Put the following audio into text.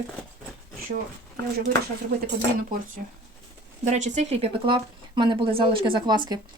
Що я вже вирішила зробити подвійну порцію. До речі, цей хліб я пекла, в мене були залишки закваски.